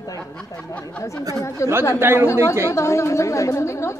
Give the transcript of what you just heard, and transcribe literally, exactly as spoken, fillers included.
Nói tiếng Tây luôn đi chị. Lúc này mình không biết nói.